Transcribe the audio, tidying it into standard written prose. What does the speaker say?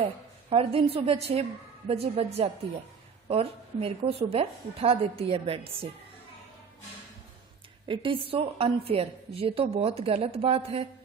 हर दिन सुबह 6 बजे बज जाती है और मेरे को सुबह उठा देती है बेड से। It is so unfair. ये तो बहुत गलत बात है।